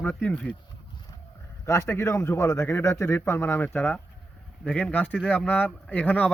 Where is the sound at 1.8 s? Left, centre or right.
Left.